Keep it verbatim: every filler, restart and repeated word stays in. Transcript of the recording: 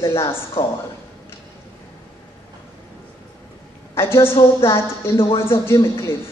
The last call. I just hope that, in the words of Jimmy Cliff,